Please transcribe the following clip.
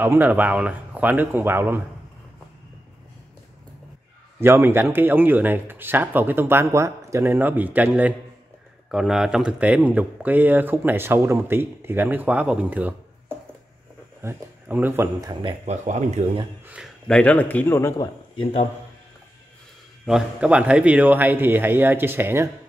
Ống là vào nè, khóa nước cũng vào luôn nè. Do mình gắn cái ống nhựa này sát vào cái tấm ván quá cho nên nó bị chênh lên. Còn trong thực tế mình đục cái khúc này sâu ra một tí thì gắn cái khóa vào bình thường. Đấy, ống nước vẫn thẳng đẹp và khóa bình thường nha. Đây rất là kín luôn đó các bạn, yên tâm. Rồi, các bạn thấy video hay thì hãy chia sẻ nhé.